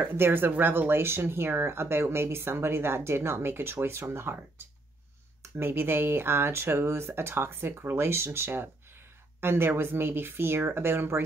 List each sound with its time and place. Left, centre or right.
0.0 s speech: right